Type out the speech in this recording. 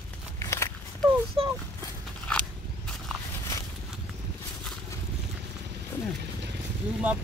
Oh, so. Zoom up.